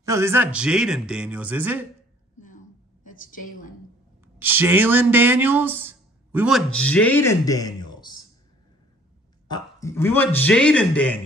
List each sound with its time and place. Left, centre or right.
0.0 s a man's voice: centre
2.4 s a sound: left
4.4 s speech: centre
9.5 s a man's voice: centre